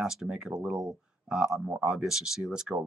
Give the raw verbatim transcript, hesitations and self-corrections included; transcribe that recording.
To make it a little uh, more obvious to see. Let's go.